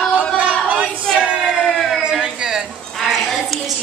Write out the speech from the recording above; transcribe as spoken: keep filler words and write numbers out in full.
Oyster. Very good. All right, let's see what you